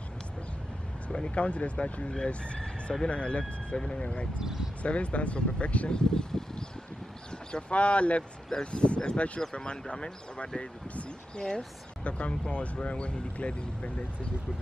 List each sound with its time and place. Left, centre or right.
1.1 s speech: left
4.4 s speech: centre
4.8 s speech: left
5.9 s speech: left
7.7 s speech: left
8.2 s speech: left
9.4 s speech: centre